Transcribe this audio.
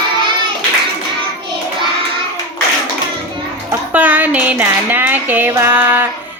પપ્પાને નાના કહેવાય.